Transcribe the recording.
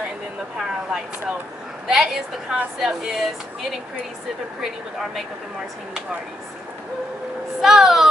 And then the power and light. So that is the concept, is getting pretty, sipping pretty with our makeup and martini parties. So.